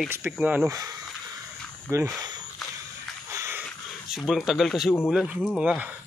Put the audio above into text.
Expect na ano, ganun. Sobrang tagal kasi umulan, mga.